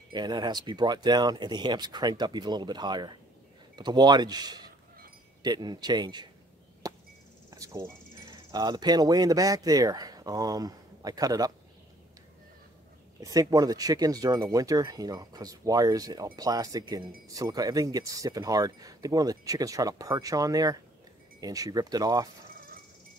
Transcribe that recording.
And that has to be brought down, and the amp's cranked up even a little bit higher. But the wattage didn't change. That's cool. The panel way in the back there, I cut it up. I think one of the chickens during the winter, you know, because wires, all plastic and silica, everything gets stiff and hard. I think one of the chickens tried to perch on there, and she ripped it off.